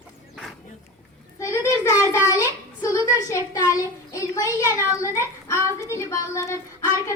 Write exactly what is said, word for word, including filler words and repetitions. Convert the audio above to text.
Sarıdır zerdali, suludur şeftali. Elmayı yiyen allanır, ağzı dili ballanır. Arka